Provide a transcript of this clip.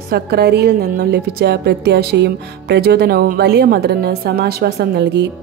സക്രാരിയിൽ നിന്നും ലഭിച്ച പ്രത്യാശയും പ്രചോദനവും വലിയ മദറിന് സമാശ്വാസം നൽകി.